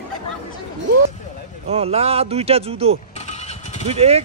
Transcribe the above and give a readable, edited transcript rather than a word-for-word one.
अँ ला, दुईटा जुदो, दुईटा एक।